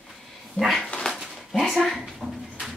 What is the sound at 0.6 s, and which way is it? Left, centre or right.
Speech, centre.